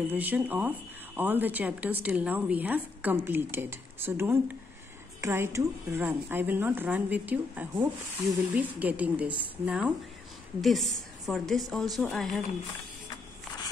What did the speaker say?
Revision of all the chapters till now we have completed. So don't try to run. I will not run with you. I hope you will be getting this. Now this, for this also I have